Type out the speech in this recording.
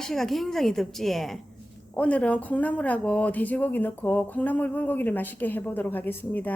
날씨가 굉장히 덥지? 오늘은 콩나물하고 돼지고기 넣고 콩나물 불고기를 맛있게 해보도록 하겠습니다.